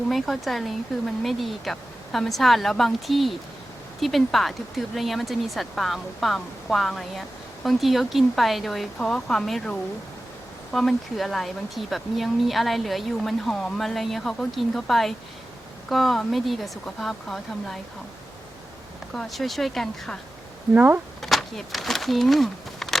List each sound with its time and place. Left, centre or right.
0.1 s a woman's voice: centre
19.1 s a woman's voice: centre
20.7 s speech: right
21.2 s a sound: centre